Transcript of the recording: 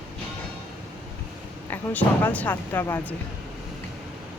এখন সকাল 7টা বাজে।